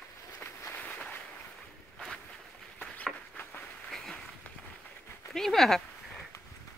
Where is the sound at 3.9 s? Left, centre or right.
Centre.